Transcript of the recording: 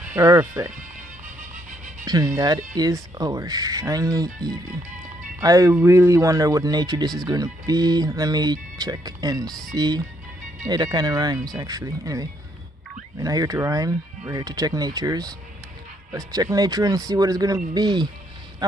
Perfect. That is our shiny Eevee. I really wonder what nature this is going to be. Let me check and see. Hey, that kind of rhymes actually. Anyway, we're not here to rhyme. We're here to check natures. Let's check nature and see what it's going to be.